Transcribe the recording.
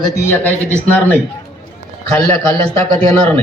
ती या काही दिसणार नाही, खाल्ल्या खाल्ल्यास ताकद येणार नाही.